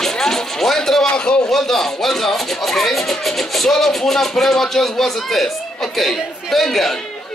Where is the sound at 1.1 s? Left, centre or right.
Left.